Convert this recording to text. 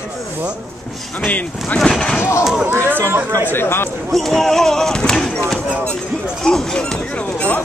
What? I mean, I can have someone come say hi.